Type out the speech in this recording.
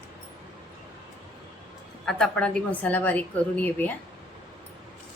आता आपण आधी मसाला बारीक करून घेऊया.